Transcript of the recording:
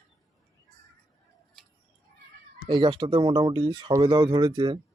এই গাছটাতে মোটামুটি সবেদাও ধরেছে।